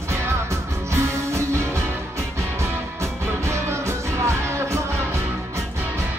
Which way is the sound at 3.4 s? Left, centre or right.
Right.